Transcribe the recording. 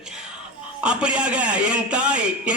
அப்படியாக என் தாய்.